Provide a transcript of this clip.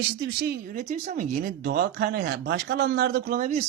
Çeşitli bir şey üretebilirsin ama yeni doğal kaynak, yani başka alanlarda kullanabilirsin.